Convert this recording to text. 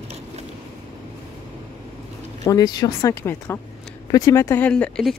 On est sur 5 mètres. Hein. Petit matériel électrique.